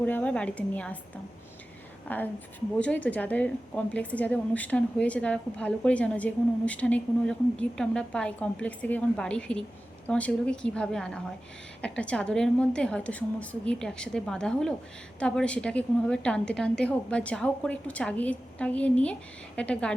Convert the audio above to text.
করে আবার বাড়িতে নিয়ে আসতাম। আর বোঝোই তো, যাদের কমপ্লেক্সে যাদের অনুষ্ঠান হয়েছে তারা খুব ভালো করেই জানো যে কোনো অনুষ্ঠানে কোনো যখন গিফট আমরা পাই, কমপ্লেক্স থেকে যখন বাড়ি ফিরি, তখন সেগুলোকে কীভাবে আনা হয়। একটা চাদরের মধ্যে হয়তো সমস্ত গিফট একসাথে বাঁধা হলো, তারপরে সেটাকে কোনোভাবে টানতে টানতে হোক বা যা হোক করে একটু চাগিয়ে টাগিয়ে নিয়ে একটা গাড়ি।